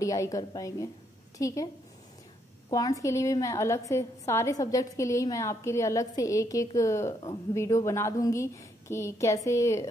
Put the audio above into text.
DI कर पाएंगे। ठीक है, क्वांट्स के लिए भी मैं अलग से, सारे सब्जेक्ट्स के लिए ही मैं आपके लिए अलग से एक एक वीडियो बना दूंगी कि कैसे।